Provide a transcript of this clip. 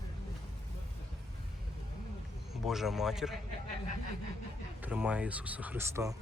Божа Матір тримає Ісуса Христа.